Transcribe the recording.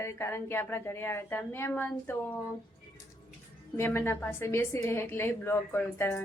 કારણ કે આપણા ઘરે આવ્યા હતા મહેમાન, તો મહેમાનના પાસે બેસી રહે એટલે બ્લોગ કોઈ ઉતારવા.